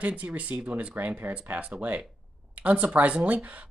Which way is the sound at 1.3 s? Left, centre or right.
Right.